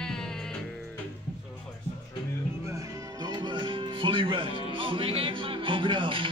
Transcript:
So it's like some tribute. Fully wrapped, poke it out.